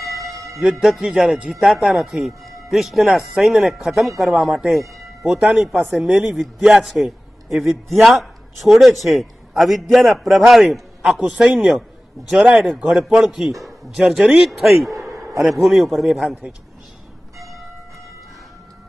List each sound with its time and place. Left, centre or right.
0.2 s music: right
0.7 s a man's voice: centre
1.5 s a man's voice: centre
13.0 s speech: centre